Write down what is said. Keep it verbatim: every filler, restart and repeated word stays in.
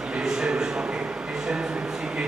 Patients, okay. Patients with C K.